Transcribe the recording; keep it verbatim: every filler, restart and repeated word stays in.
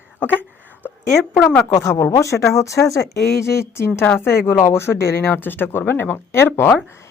ওকে, তো এরপর আমরা কথা বলবো, সেটা হচ্ছে যে এই যে তিনটা আছে, এগুলো অবশ্যই ডেলি নেওয়ার চেষ্টা করবেন এবং এরপর।